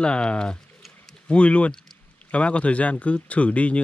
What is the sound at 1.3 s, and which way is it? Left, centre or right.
Speech, left.